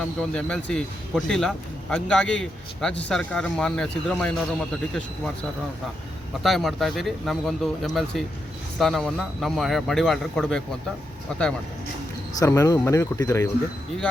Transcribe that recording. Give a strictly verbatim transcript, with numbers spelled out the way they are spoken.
ನಮಗೆ ಒಂದು M L C ಕೊಟ್ಟಿಲ್ಲ. ಹಂಗಾಗಿ ರಾಜ್ಯ ಸರ್ಕಾರ ಮಾನ್ಯ ಸಿದ್ದರಾಮಯ್ಯನವರು ಮತ್ತು D K Shivakumar sir ಅವ್ರನ್ನ ಒತ್ತಾಯ ಮಾಡ್ತಾ ಇದ್ದೀರಿ, ನಮಗೊಂದು M L C ಸ್ಥಾನವನ್ನು ನಮ್ಮ ಮಡಿವಾಳರಿಗೆ ಕೊಡಬೇಕು ಅಂತ ಒತ್ತಾಯ ಮಾಡ್ತಾರೆ. ಸರ್, ಮನವಿ ಮನವಿ ಕೊಟ್ಟಿದ್ದೀರಾ ಈ ಬಗ್ಗೆ? ಈಗ.